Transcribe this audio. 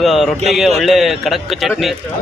ರೊಟ್ಟಿಗೆ ಒಳ್ಳೆ ಖಡಕ್ ಚಟ್ನಿ.